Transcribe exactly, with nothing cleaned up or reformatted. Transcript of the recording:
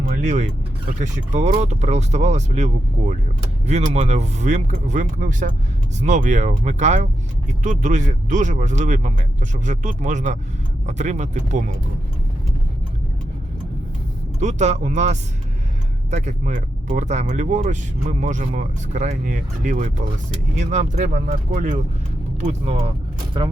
Лівий показчик повороту, перелаштувалась в ліву колію. Він у мене вимк- вимкнувся, знов я його вмикаю. І тут, друзі, дуже важливий момент, тому що вже тут можна отримати помилку. Тут у нас, так як ми повертаємо ліворуч, ми можемо з крайньої лівої полоси. І нам треба на колію попутного.